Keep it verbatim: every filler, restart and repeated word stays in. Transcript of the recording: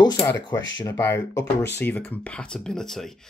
Also had a question about upper receiver compatibility.